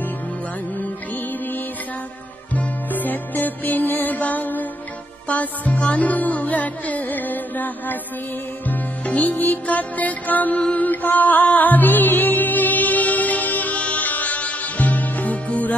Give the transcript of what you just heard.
රුවන් පිරිසක් සැතපෙන බව පස් කඳු යට රහසේ මිහිකත කම්පාවී.